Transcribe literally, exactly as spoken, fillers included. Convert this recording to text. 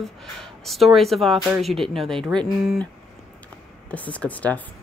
Stories of authors you didn't know they'd written. This is good stuff.